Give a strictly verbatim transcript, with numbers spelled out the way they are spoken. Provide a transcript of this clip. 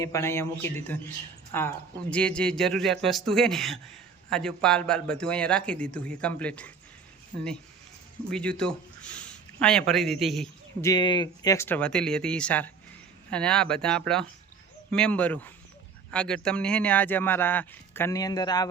પણ અહીંયા મૂકી દીધું. આ જે જે જરૂરિયાત વસ્તુ છે ને, આ જો પાલ બાલ બધું અહીંયા રાખી દીધું છે કમ્પ્લીટ. ને બીજું તો અહીંયા ભરી દીધી છે જે એક્સ્ટ્રા વધેલી હતી એ સાર. અને આ બધા આપણા મેમ્બરો. આગળ તમને હે ને આજે અમારા ઘરની અંદર આ.